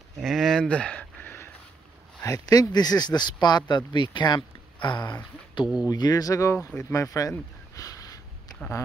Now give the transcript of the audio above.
And I think this is the spot that we camped 2 years ago with my friend.